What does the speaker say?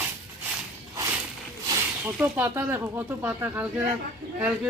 কত পাতা দেখো, কত পাতা। কালকে।